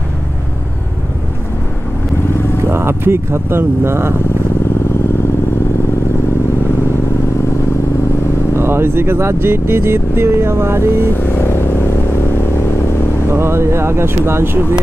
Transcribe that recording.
काफी खतरनाक। और इसी के साथ जीटी जीतती हुई हमारी। और ये आ गया सुधांशु भी।